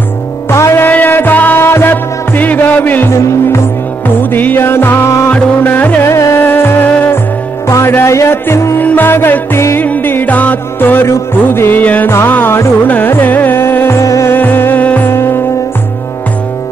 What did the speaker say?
പഴയകാലത്തികവിൽ നിന്നും പുതിയ നാടുണരെ, പഴയ തിന്മകൾ തീണ്ടിടാത്തൊരു പുതിയ നാടുണരെ.